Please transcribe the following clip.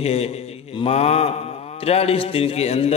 है। माँ 43 दिन के अंदर।